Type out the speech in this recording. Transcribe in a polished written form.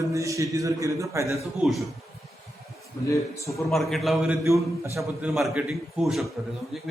त्याची शेती जर केली तर फायद्याचं होऊ शकतं. म्हणजे सुपर मार्केटला वगैरे देऊन अशा पद्धतीने मार्केटिंग होऊ शकतं त्याचं. म्हणजे.